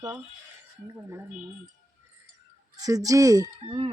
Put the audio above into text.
Suji.